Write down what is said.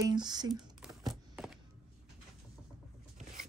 Pense.